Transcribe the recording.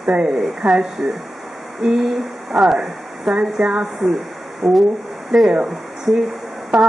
对，开始，1、2、3加4、5、6、7、8。